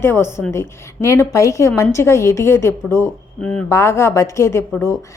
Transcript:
వస్తుంది. నేను పైకి మంచిగా ఎదిగేది ఎప్పుడు, బాగా బతికేది ఎప్పుడు?